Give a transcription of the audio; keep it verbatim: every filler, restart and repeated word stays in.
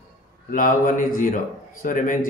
Log one is zero, so remain.